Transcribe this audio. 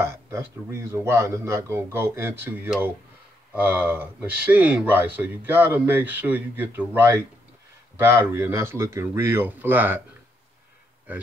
That's the reason why, and it's not going to go into your machine right. So you got to make sure you get the right battery, and that's looking real flat, as